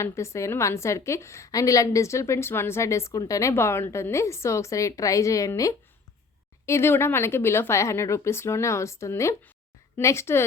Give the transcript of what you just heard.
అనిపిస్తాయి అని వన్ సైడ్కి. అండ్ ఇలాంటి digital prints one side వేసుకుంటేనే బాగుంటుంది. సో ఒకసారి ట్రై చేయండి. ఇది కూడా మనకి బిలో 500 రూపీస్లోనే వస్తుంది. నెక్స్ట్.